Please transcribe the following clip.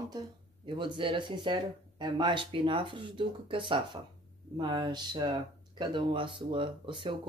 Eu vou dizer a sincero, é mais espinafres do que caçafa, mas cada um o seu.